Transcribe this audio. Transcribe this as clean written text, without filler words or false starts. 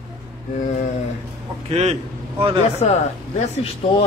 Ok. Olha, dessa história.